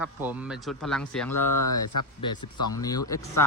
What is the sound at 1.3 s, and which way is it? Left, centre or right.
Speech, left.